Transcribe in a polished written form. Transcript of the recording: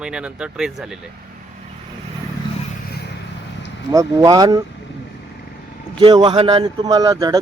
महिन्यानंतर ट्रेस झालेलं आहे. मग वाहन, जे वाहन आणि तुम्हाला धडक.